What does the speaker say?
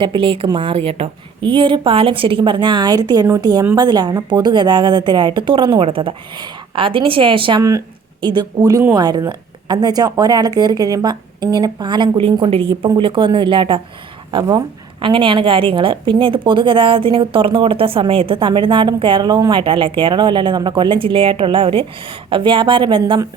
സെറ്റപ്പിലേക്ക് മാറി കേട്ടോ. ഈ ഒരു പാലം ശരിക്കും പറഞ്ഞാൽ 1880-ലാണ് പൊതുഗതാഗതത്തിനായിട്ട് തുറന്നു കൊടുത്തത്. അതിനുശേഷം ഇത് കുലുങ്ങുമായിരുന്നു. എന്ന് വെച്ചാൽ ഒരാൾ കയറി കഴിയുമ്പോൾ ഇങ്ങനെ പാലം കുലുങ്ങിക്കൊണ്ടിരിക്കും. ഇപ്പം കുലുക്കമൊന്നും ഇല്ല കേട്ടോ. അപ്പം അങ്ങനെയാണ് കാര്യങ്ങൾ. പിന്നെ ഇത് പൊതുഗതാഗതത്തിന് തുറന്നു കൊടുത്ത സമയത്ത് തമിഴ്നാടും കേരളവുമായിട്ട്, അല്ല കേരളമല്ലല്ലോ, നമ്മുടെ കൊല്ലം ജില്ലയായിട്ടുള്ള ഒരു വ്യാപാര ബന്ധം.